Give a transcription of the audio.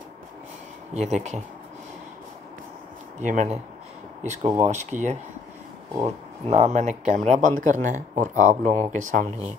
ये देखें, ये मैंने इसको वॉश किया है और ना मैंने कैमरा बंद करना है और आप लोगों के सामने ही।